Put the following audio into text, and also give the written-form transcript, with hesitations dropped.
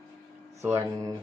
ส่วน